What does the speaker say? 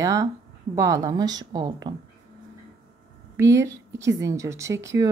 Bağlamış oldum. 1 2 zincir çekiyorum.